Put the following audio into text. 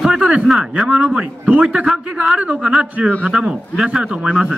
それとですな、山登り、どういった関係があるのかなっていう方もいらっしゃると思います。